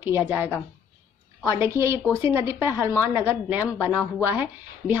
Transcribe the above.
किया जाएगा। और देखिए ये कोसी नदी पर हनुमान नगर डैम बना हुआ है। बिहार।